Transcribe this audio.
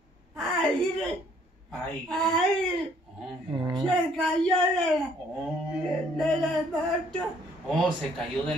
Aire. Ay. Aire. Oh. Se cayó de la moto. Oh, se cayó de